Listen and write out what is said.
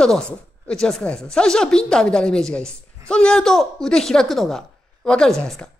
どうです？打ちやすくないです。最初はビンタみたいなイメージがいいです。それでやると腕開くのがわかるじゃないですか。